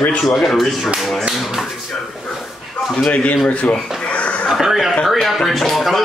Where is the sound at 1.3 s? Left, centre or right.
Centre.